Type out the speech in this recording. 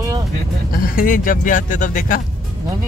नहीं, जब भी आते तब देखा। नहीं।